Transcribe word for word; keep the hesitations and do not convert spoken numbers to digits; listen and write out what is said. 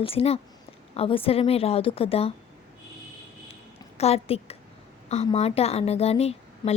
అవసరమే రాదు కదా. కార్తీక్ ఆ మాట అనగానే.